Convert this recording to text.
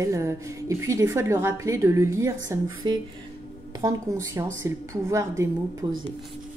Et puis des fois de le rappeler, de le lire, ça nous fait prendre conscience, c'est le pouvoir des mots posés.